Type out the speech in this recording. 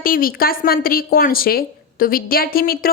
વિકાસ મંત્રી કોણ છે? તો વિદ્યાર્થી મિત્રો.